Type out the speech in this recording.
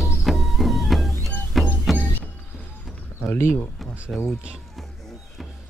Olivo o cebuche.